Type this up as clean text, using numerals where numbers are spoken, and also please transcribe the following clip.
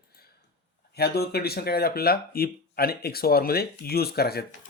ह्या दोन कंडिशन काय करायचे आपल्याला, इफ आणि XORमध्ये यूज करायचे आहेत.